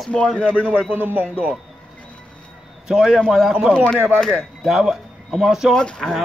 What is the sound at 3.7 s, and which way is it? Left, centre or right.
Speech, centre.